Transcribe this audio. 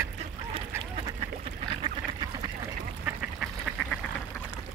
(no speech)